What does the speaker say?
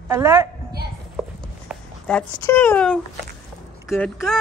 Alert. Yes. That's two. Good girl.